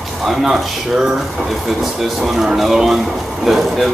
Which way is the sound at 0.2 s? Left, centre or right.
Centre.